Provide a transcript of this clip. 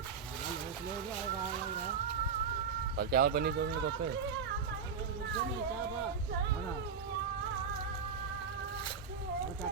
వాళ్ళు చేపలు పని చూడండి వస్తాయి.